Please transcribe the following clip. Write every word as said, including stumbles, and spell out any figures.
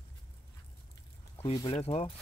구입을 해서.